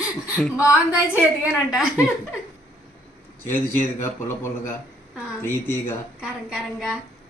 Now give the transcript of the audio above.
బాగుందా చేతిగానంట. చేదు చేదుగా, పుల్ల పుల్లగా, తీయ తీయగా, కారం కారంగా.